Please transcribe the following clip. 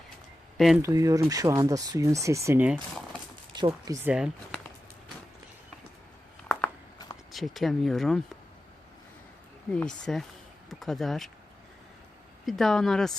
Ben duyuyorum şu anda suyun sesini. Çok güzel. Çekemiyorum. Neyse, bu kadar. Bir dağın arası.